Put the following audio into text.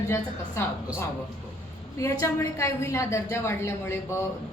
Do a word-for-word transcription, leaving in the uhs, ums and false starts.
दर्जाचं कसा व्हावं. याच्यामुळे काय होईल, हा दर्जा वाढल्यामुळे ब.